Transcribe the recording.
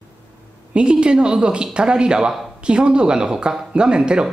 右手の動きタラリラは基本動画のほか画面テロッ